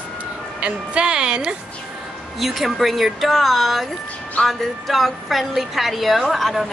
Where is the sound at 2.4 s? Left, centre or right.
Centre.